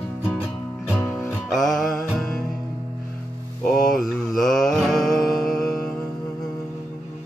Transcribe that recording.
I fall in love.